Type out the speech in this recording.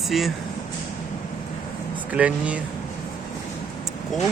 Ці скляні.